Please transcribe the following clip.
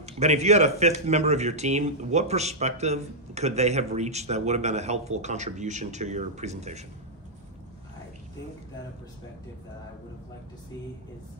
Benny, if you had a fifth member of your team, what perspective could they have reached that would have been a helpful contribution to your presentation? I think that a perspective that I would have liked to see is